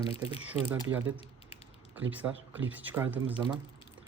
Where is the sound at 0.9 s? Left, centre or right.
Centre.